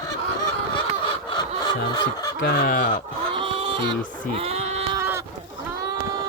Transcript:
39 40.